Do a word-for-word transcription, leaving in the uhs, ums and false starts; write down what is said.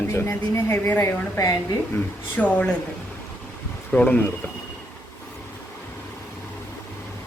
പിന്നെ ഇതിന് heavy rayon pant, ഉം. ഷോൾ ഇത്. ഷോളൊന്ന് നിർത്താം.